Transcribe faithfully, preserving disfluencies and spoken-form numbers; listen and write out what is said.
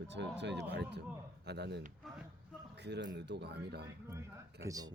저, 저 이제 말했죠. 아, 나는 그런 의도가 아니라 그냥 그치. 너.